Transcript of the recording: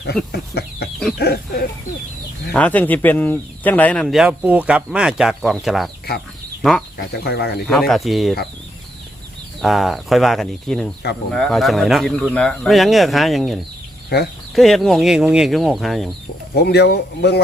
ซึ่งที่เป็นจังไดนั่นเดี๋ยวปูกลับมาจากกองฉลาก ครับ เนาะ ก็จังค่อยว่ากันอีกที เฮา นึง กะสิ ครับ ค่อยว่ากันอีกทีหนึง ครับผม ว่าจังไดเนาะ กินพุ่นนะ ไม่หยังเงือกหาหยังอยู่นี่ ฮะ คือเฮ็ดงงเงงงงเงงคืองกหาหยัง ผมเดี๋ยวเบิ่ง